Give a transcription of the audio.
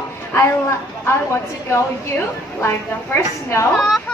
I want to go you like the first snow.